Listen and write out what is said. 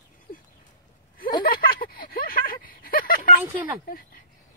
ដៃឈាមហ្នឹង។